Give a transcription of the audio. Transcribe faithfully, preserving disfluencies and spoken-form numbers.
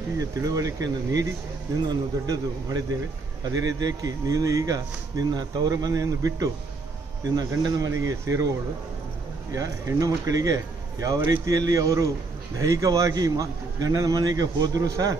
ಹೀಗೆ ತಿಳುವಳಿಕೆಯನ್ನು ನೀಡಿ ನಿನ್ನನ್ನು ದೊಡ್ಡದು ಮಾಡಿದ್ದೇವೆ. ಅದೇ ರೀತಿಯಾಗಿ ನೀನು ಈಗ ನಿನ್ನ ತವರು ಮನೆಯನ್ನು ಬಿಟ್ಟು ನಿನ್ನ ಗಂಡನ ಮನೆಗೆ ಸೇರುವವಳು. ಯಾ ಹೆಣ್ಣು ಮಕ್ಕಳಿಗೆ ಯಾವ ರೀತಿಯಲ್ಲಿ ಅವರು ದೈಹಿಕವಾಗಿ ಮ ಗಂಡನ ಮನೆಗೆ ಹೋದರೂ ಸಹ.